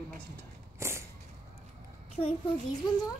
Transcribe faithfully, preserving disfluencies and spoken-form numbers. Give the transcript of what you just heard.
Nice and tight. Can we pull these ones off?